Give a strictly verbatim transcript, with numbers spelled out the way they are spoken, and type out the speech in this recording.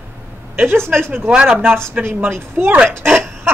It just makes me glad I'm not spending money for it.